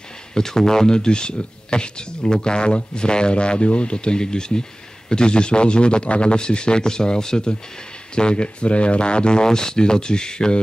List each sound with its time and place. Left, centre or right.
0.3 s a man's voice: centre